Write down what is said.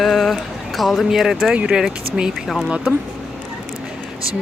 Kaldığım yere de yürüyerek gitmeyi planladım. Şimdi